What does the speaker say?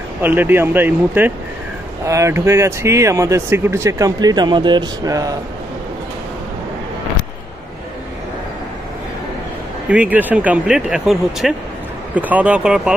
Already আমরা এই মুহূর্তে ঢুকে গেছি, আমাদের security check complete, আমাদের ইমিগ্রেশন কমপ্লিট। এখন হচ্ছে একটু খাওয়া দাওয়া করার পালা।